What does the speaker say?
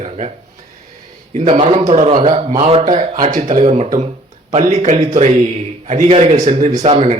இந்த மரணம் தொடர்பாக மாவட்ட ஆட்சித்தலைவர் மற்றும் பள்ளி கல்வித்துறை அதிகாரிகள் சென்று விசாரணை.